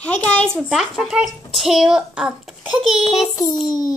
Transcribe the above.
Hey guys, we're back for part 2 of cookies.